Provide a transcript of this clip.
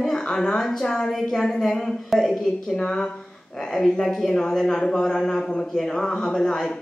අනාචාරය කියන්නේ දැන් එක එක්කෙනා ඇවිල්ලා කියනවා, දැන් නඩු පවරන්න ආපුවම කියනවා අහවලා.